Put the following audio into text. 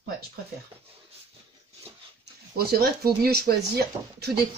Ouais, je préfère. Bon, c'est vrai qu'il faut mieux choisir tout.